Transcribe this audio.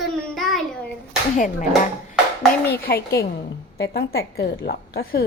มันได้เลย เห็นไหมล่ะ ไม่มีใครเก่งไปตั้งแต่เกิดหรอกก็คือ